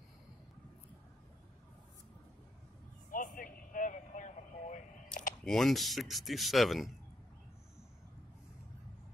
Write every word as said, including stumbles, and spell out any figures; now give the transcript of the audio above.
one sixty-seven clear, McCoy. one sixty-seven.